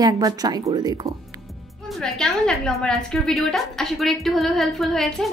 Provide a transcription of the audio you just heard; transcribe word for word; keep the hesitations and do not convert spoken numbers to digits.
একবার ট্রাই করে দেখো। বন্ধুরা, কেমন লাগলো আমার আজকের ভিডিওটা? আশা করি একটু হলেও হেল্পফুল হয়েছে।